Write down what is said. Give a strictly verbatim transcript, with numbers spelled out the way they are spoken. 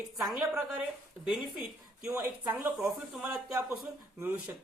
एक चांगल्या प्रकारे बेनिफिट किंवा एक चांगलं प्रॉफिट तुम्हाला त्यापासून मिळू शकतं.